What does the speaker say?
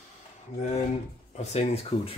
Then I've seen this cool